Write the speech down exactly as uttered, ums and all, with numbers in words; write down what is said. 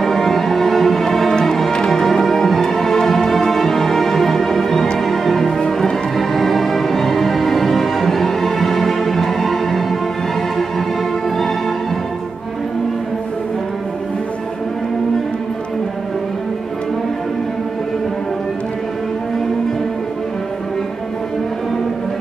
(no speech)